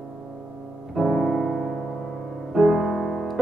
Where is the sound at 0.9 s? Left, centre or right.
Centre.